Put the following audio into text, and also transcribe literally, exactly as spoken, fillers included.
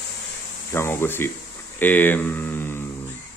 diciamo così. E,